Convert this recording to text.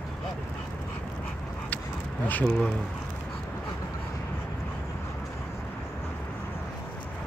ما شاء الله.